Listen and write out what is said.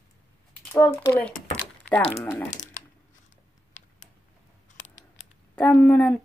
Tuolta tuli tämmönen. Tämmönen.